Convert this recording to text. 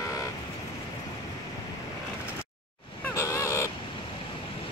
(no speech)